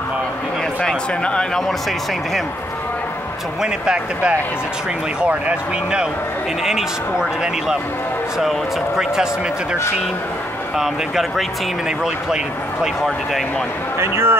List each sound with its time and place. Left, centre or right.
0.8 s a man's voice: centre
3.6 s speech: centre
6.6 s speech: centre
10.8 s speech: centre
12.8 s speech: centre
13.9 s speech: right